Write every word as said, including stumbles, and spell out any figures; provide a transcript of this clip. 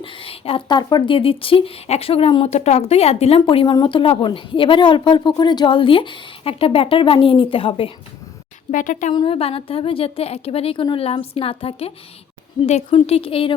আর তারপর দিয়ে দিচ্ছি একশো গ্রাম মতো টক দই আর দিলাম পরিমাণ মতো লবণ। এবারে অল্প অল্প করে জল দিয়ে একটা ব্যাটার বানিয়ে নিতে হবে। ব্যাটারটা এমনভাবে বানাতে হবে যাতে একেবারেই কোনো লাম্পস না থাকে। দেখুন, ঠিক এই।